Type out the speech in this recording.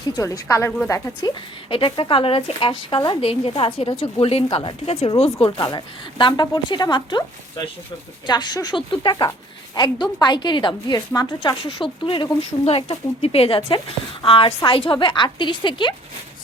46। কালারগুলো দেখাচ্ছি। এটা একটা কালার আছে অ্যাশ কালার, দেন যেটা আছে এটা হচ্ছে গোল্ডেন কালার, ঠিক আছে, rose gold colour. দামটা পড়ছে এটা মাত্র 470 টাকা, একদম পাইকারি দাম ভিউয়ার্স, মাত্র 470। এরকম সুন্দর একটা কুর্তি পেয়ে যাচ্ছেন। আর সাইজ হবে 38 থেকে।